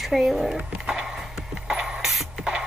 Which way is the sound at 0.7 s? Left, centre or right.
Centre.